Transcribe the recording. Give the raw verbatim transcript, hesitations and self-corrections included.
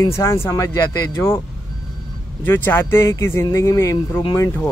इंसान समझ जाते हैं, जो जो चाहते हैं कि ज़िंदगी में इम्प्रूवमेंट हो।